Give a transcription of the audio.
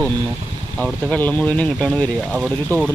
തോന്നുന്നു. അവിടുത്തെ വെള്ളം മുഴുവൻ ഇങ്ങോട്ടാണ് വരിക. അവിടെ ഒരു തോട്.